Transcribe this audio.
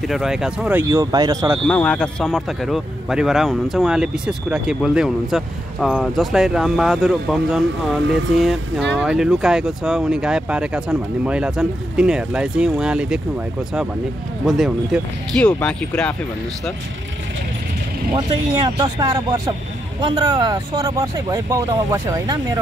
रहेका छौँ र यो बाहिर सडकमा उहाँका समर्थकहरू भरिभरा हुनुहुन्छ। उहाँले विशेष कुरा के बोल्दै हुनुहुन्छ, जसलाई रामबहादुर बमजनले चाहिँ अहिले लुकाएको छ, उनी गायब पारेका छन् भन्ने महिला छन्, तिनीहरूलाई चाहिँ उहाँले देख्नुभएको छ भन्ने बोल्दै हुनुहुन्थ्यो। के हो बाँकी कुरा आफै भन्नुहोस् त। म चाहिँ यहाँ 10-12 वर्ष 15-16 वर्षै भयो बौद्धमा बस्यो होइन। मेरो।